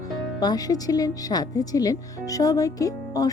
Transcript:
পাশে ছিলেন, সাথে ছিলেন, সবাইকে।